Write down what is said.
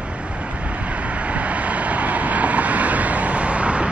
(no speech)